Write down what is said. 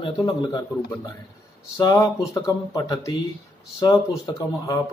है तो लंग लकार का रूप बनना है। स पुस्तकम पठति, स पुस्तकम।